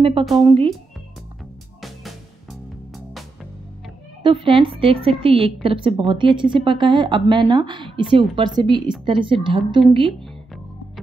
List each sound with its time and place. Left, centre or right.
0.2 s a woman's voice: centre
4.2 s a woman's voice: centre